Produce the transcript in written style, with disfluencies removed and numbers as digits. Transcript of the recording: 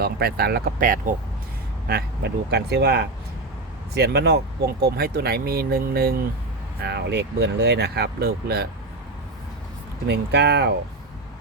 2 8 3แล้วก็ 86นะมาดูกันซิว่า เสียนบ้านนอกวงกลมให้ตัวไหนมี 11อ้าวเลขเบิ่นเลยนะครับเลิกเลย19